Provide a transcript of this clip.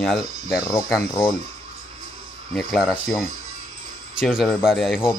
De rock and roll. Mi aclaración. Cheers, everybody. I hope.